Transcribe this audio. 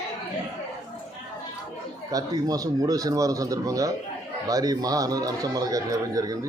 కార్తీక మాసం మూడో శనివారం సందర్భంగా భారీ మహా అన్నసమారాధన కార్యక్రమం నిర్వహించడం జరిగింది.